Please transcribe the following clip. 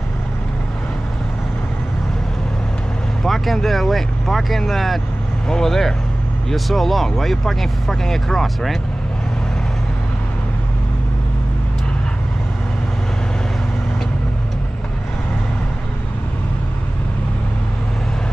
Park in the over there. You're so long. Why are you parking fucking across, right?